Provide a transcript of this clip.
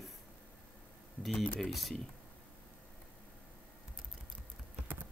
DAC.